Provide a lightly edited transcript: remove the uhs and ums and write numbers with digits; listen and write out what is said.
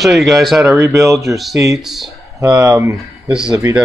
Show you guys how to rebuild your seats. This is a VW.